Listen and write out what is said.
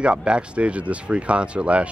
Got backstage at this free concert last